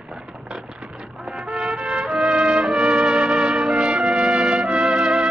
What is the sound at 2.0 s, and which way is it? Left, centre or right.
Brass instrument, centre.